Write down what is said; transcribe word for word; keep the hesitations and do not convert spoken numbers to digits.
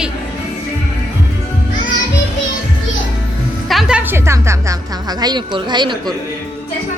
थांब थांब शे थांब थांब थांब थांब. हा, घाई नको करू, घाई नको करू.